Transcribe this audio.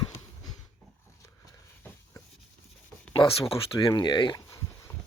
Masło kosztuje mniej.